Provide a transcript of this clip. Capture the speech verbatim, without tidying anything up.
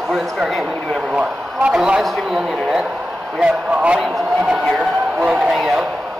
We're, it's fair game. We can do whatever we want. We're live streaming on the internet. We have an audience of people here willing to hang out.